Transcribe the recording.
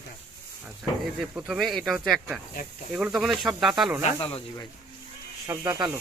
আচ্ছা, এই যে প্রথমে এটা হচ্ছে একটা। একটা। এগুলো তো মানে সব দাঁতালো না? দাঁতালো, জি ভাই। সব দাঁতালো।